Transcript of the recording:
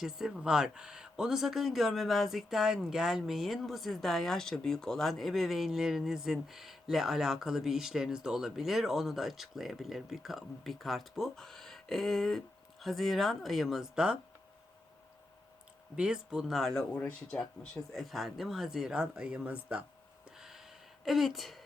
Var. Onu sakın görmemezlikten gelmeyin. Bu sizden yaşça büyük olan ebeveynlerinizle alakalı bir işleriniz de olabilir. Onu da açıklayabilir bir kart bu. Haziran ayımızda biz bunlarla uğraşacakmışız efendim Haziran ayımızda. Evet.